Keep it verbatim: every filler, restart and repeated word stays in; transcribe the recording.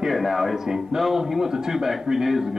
Here now, is he? No, he went to Tubac three days ago.